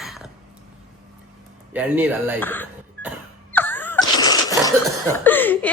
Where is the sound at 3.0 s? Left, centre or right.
Right.